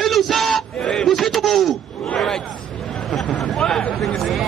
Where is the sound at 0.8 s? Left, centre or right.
Left.